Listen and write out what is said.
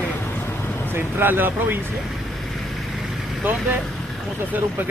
Central de la provincia, donde vamos a hacer un pequeño